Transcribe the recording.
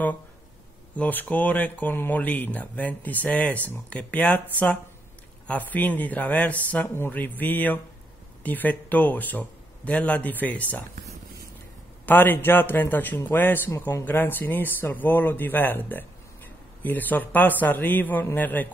Lo score con Molina, 26esimo, che piazza a fin di traversa un rinvio difettoso della difesa. Pari già al 35esimo con gran sinistro al volo di Verde. Il sorpasso arriva nel recupero.